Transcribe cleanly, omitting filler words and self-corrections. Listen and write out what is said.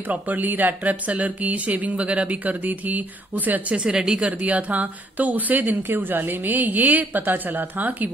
Properly rat trap seller की shaving वगैरह भी कर दी थी, उसे अच्छे से रेडी कर दिया था। तो उसे दिन के उजाले में ये पता चला था कि।